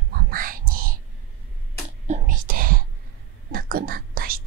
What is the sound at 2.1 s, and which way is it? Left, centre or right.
Whispering, right.